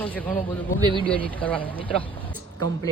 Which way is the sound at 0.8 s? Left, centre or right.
Centre.